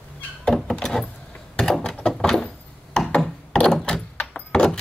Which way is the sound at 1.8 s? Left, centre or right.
Centre.